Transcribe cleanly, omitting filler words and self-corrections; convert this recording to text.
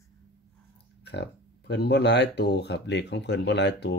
ครับ เพิ่นบ่หลายตัวครับ เลขของเพิ่นบ่หลายตัว